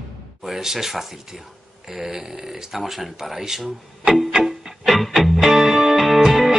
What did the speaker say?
Pues es fácil, tío. Estamos en el paraíso.